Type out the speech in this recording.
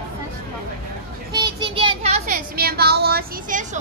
30条。可以进店挑选是面包哦，新鲜手。